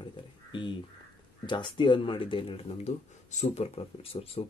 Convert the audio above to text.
ಮಾಡಿದ್ದಾರೆ. ಈ ಜಾಸ್ತಿ ಅರ್ನ್ ಮಾಡಿದ್ದೆ ಏನು ಹೇಳ್ರಿ ನಮ್ಮದು super profit. So.